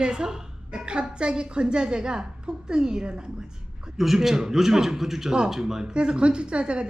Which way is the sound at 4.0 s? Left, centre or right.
Centre.